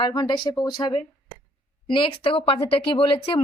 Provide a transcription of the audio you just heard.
ঘন্টায় সে পৌঁছাবে। নেক্সট দেখো পাঁচেরটা কি বলেছে?